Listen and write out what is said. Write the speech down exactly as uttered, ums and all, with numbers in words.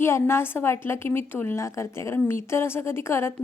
यांना असं वाटलं की मी तुलना करते, कारण मी तर असं कधी करत.